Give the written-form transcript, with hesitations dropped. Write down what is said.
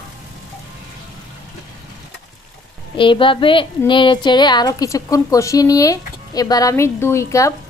এইভাবে নেড়ে চেড়ে আরও কিছুক্ষণ কষিয়ে নিয়ে এবার আমি 2 কাপ